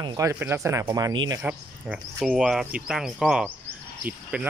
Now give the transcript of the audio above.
ก็จะเป็นลักษณะประมาณนี้นะครับตัวติดตั้งก็ติดเป็น